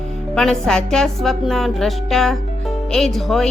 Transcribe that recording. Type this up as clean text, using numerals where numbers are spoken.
પણ સાચા સ્વપ્ન દ્રષ્ટા એ જ હોય.